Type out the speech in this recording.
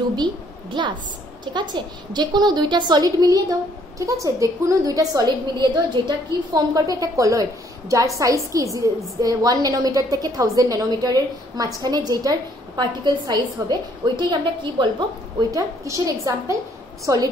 Ruby glass, ঠিক আছে? যে কোনো দুইটা সলিড মিলিয়ে দাও, ঠিক আছে? যে কোনো দুইটা সলিড মিলিয়ে দাও, যেটা কি ফর্ম করবে? একটা কলয়েড, যার সাইজ কি 1 ন্যানোমিটার থেকে 1000 ন্যানোমিটারের মাঝখানে যেটার পার্টিকেল সাইজ হবে, ওইটাই আমরা কি বলবো? ওইটা কিসের এক্সাম্পল? সলিড।